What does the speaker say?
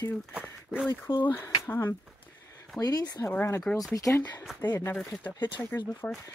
Two really cool ladies that were on a girls' weekend. They had never picked up hitchhikers before.